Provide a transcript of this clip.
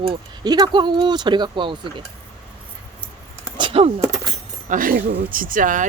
이리 갖고 가고 저리 갖고 가고 쓰게. 참나. 아이고 진짜.